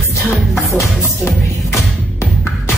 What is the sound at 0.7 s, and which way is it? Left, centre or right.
Music, left.